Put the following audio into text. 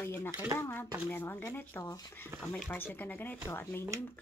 Yan na kailangan, pag meron kang ganito, pag may parcel ka na ganito at may name.